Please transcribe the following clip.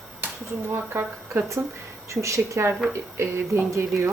Tuzu muhakkak katın. Çünkü şekerli dengeliyor.